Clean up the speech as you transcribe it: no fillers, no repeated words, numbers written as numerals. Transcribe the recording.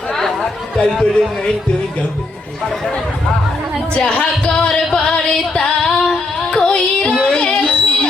তারপরে নাই তুমি গাও। যাহা করবার তা কইরা গেছি।